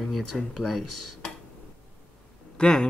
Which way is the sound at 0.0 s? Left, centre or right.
Centre.